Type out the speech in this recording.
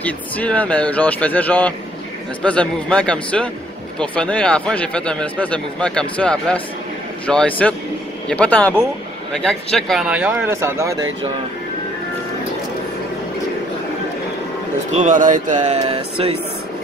Qui est ici, là, mais genre je faisais genre une espèce de mouvement comme ça. Puis pour finir, à la fin, j'ai fait un espèce de mouvement comme ça à la place. Genre ici, il est pas tant beau, mais quand tu check par en arrière, là, ça a l'air d'être genre. Ça se trouve à être ça ici.